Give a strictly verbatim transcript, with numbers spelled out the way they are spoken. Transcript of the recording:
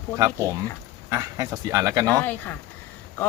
ครับผม อ่ะให้สาวสีอ่านแล้วกันเนาะ ได้ค่ะ ก็